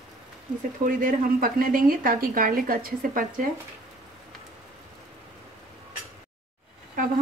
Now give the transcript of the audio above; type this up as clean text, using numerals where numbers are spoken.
इसे थोड़ी देर हम पकने देंगे ताकि गार्लिक अच्छे से पक जाए। अब।